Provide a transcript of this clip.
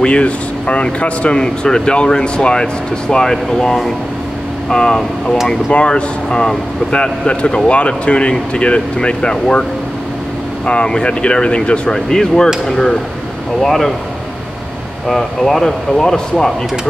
We used our own custom sort of Delrin slides to slide along the bars, but that took a lot of tuning to get it to make that work. We had to get everything just right. These work under a lot of slop. You can